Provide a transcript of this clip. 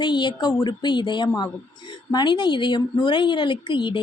இயக்க உறுப்பு இதயமாகும். மனித இதயம் நுரையீரலுக்கு இடையே.